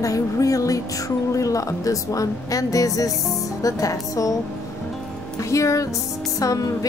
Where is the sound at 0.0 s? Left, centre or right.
Left.